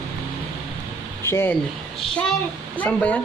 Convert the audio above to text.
Shell. Shell. Saan ba yan?